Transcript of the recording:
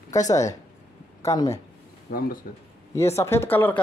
कैसा है कान में? राम्रो छ। ये सफ़ेद कलर का।